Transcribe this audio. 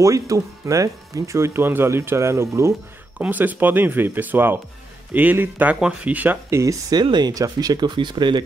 Né? 28 anos ali o Çalhanoğlu. Como vocês podem ver, pessoal, ele tá com a ficha excelente. A ficha que eu fiz para ele.